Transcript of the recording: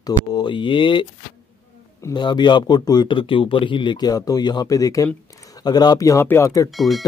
तो ये मैं अभी आपको ट्विटर के ऊपर ही लेके आता हूँ। यहाँ पे देखें, अगर आप यहाँ पे आके ट्विटर